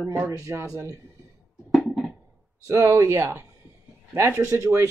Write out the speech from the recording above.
Marcus Johnson. So, yeah. That's your situation.